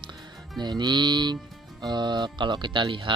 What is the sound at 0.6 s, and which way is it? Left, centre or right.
Music, right.